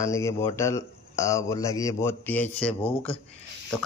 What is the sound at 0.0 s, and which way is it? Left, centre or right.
Speech, centre.